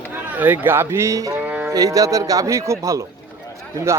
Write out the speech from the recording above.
এই গাভী, এই জাতের গাভী খুব ভালো, কিন্তু।